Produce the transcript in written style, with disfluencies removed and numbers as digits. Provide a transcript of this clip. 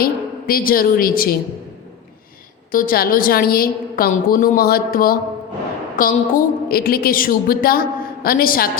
તે જરૂરી છે. તો ચાલો જાણીએ કંકુનું મહત્ત્વ. કંકુ એટલે કે શુભતા અને.